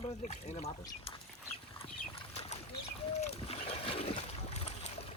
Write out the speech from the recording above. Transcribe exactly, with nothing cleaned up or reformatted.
এনে মাথা।